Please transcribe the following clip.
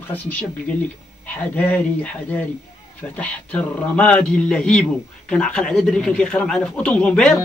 قاسم الشابي قال لك حذاري حذاري فتحت الرماد اللهيب. كان عقل على دري كان كيقرا معنا في اوتونغومبير.